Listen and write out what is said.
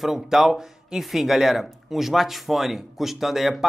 Frontal. Enfim, galera, um smartphone custando aí a